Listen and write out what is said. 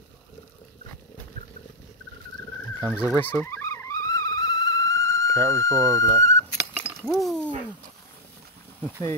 Here comes the whistle. Kettle's boiled, look. Woo!